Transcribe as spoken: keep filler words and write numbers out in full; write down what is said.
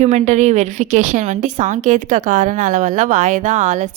Documentary verification వంటి సాంకేతిక కారణాల వల్ల వాయిదా ఆలస్యం.